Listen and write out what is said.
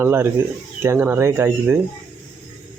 நல்லா இருக்குது. தேங்காய் நிறைய காய்க்குது.